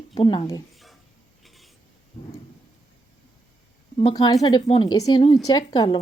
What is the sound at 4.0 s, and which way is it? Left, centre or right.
A woman's voice, centre.